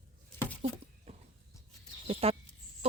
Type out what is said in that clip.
ไปตัด